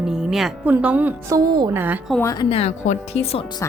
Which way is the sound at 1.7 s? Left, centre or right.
Right.